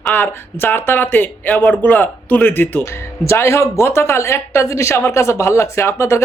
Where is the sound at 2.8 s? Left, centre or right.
Left.